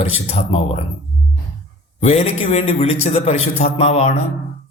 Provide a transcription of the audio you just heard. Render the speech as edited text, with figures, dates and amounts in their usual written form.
പരിശുദ്ധാത്മാവ് പറഞ്ഞു. വേലയ്ക്ക് വേണ്ടി വിളിച്ചത് പരിശുദ്ധാത്മാവാണ്.